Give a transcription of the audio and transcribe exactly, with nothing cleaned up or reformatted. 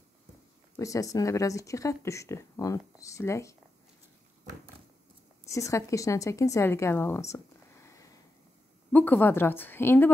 Bu hissəsində biraz iki xətt düşdü. Onu silək. Siz xəttkeşlə çəkin, səliqəli alınsın. Bu kvadrat. İndi